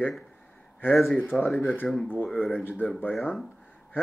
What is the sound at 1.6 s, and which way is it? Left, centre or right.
Speech, left.